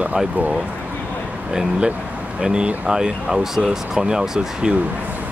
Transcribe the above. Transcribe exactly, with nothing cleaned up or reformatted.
The eyeball and let any eye ulcers, corneal ulcers heal.